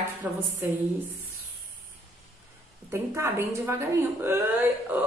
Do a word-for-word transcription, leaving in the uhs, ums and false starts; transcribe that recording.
Aqui pra vocês. Vou tentar bem devagarinho. Ai, oh.